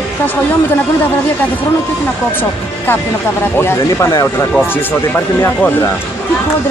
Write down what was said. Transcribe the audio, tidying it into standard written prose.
Θα ασχολιόμαι με το να παίρνω τα βραβεία κάθε χρόνο και όχι να κόψω κάποιον από τα βραβεία. Όχι, δεν είπανε ότι θα κόψεις, ότι υπάρχει μια κόντρα. Τι κόντρα;